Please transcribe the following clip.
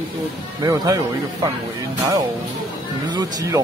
没有，它有一个范围，哪有？你是说基隆？